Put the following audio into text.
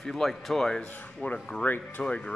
If you like toys, what a great toy.